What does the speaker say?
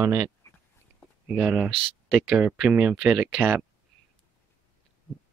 On it. We got a sticker, premium fitted cap.